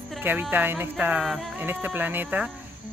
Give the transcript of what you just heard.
Que habita en este planeta.